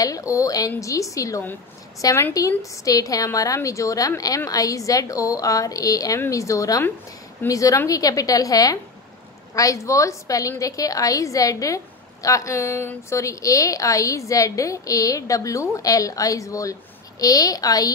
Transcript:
Shillong, Shillong. 17th state है हमारा Mizoram, MIZORAM, Mizoram. Mizoram की कैपिटल है आइजवॉल। स्पेलिंग देखें AIZAWL, Aizawl.